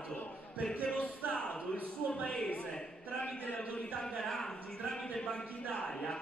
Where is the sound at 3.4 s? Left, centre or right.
Left.